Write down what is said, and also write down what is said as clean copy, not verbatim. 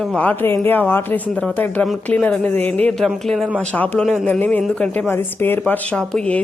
Water వేయండి. ఆ water వేసిన తర్వాత డ్రమ్ క్లీనర్ అనేది వేయండి. డ్రమ్ క్లీనర్ మా షాప్లోనే ఉందండి, ఎందుకంటే మాది spare part shop. ఏ